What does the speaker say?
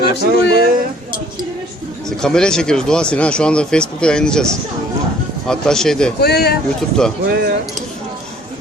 Boya. Kameraya çekiyoruz Doğa seni ha. Şu anda Facebook'ta yayınlayacağız. Hatta şeyde, Boyaya. YouTube'da. Boya.